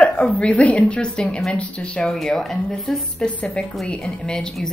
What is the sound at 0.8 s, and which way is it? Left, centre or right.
A woman's voice, left.